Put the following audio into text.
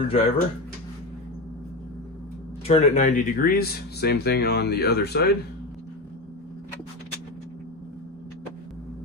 Screwdriver. Turn it 90 degrees. Same thing on the other side.